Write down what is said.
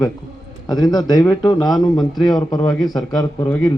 ಬೇಕು. ಅದರಿಂದ ದಯವಿಟ್ಟು ನಾನು ಮಂತ್ರಿಯವರ ಪರವಾಗಿ, ಸರ್ಕಾರದ ಪರವಾಗಿ.